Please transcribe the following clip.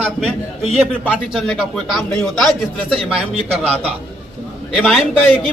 साथ में, तो ये फिर पार्टी चलने का कोई काम नहीं होता है, जिस तरह से एमआईएम ये कर रहा था। एमआईएम का एक ही।